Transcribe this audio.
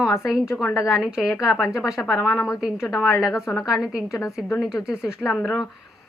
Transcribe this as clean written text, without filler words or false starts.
అసహ్యించుకొండగాని చేయక పంచభక్ష పరమాన్నములు తినుచున్న వాళ్ళగా శునకాన్ని తినుచున్న సిద్ధుడిని చూచి శిష్యులందరూ.